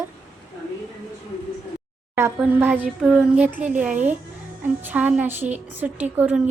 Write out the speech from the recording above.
आपण भाजी पिळून घेतलेली आहे आणि छान अशी सुट्टी करून.